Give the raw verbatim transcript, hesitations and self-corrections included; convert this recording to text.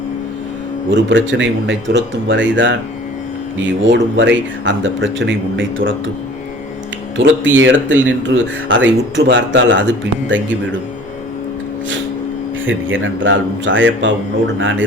ஒரு பிரச்சனை உன்னை துரத்தும் வரைதான். நீ ஓடும் வரை அந்த பிரச்சனை உன்னை துரத்தும். துரத்திய இடத்தில் நின்று அதை உற்று பார்த்தால் அது பின் தங்கிவிடும். ஏனென்றால் உன் சாயப்பா உன்னோடு நான்.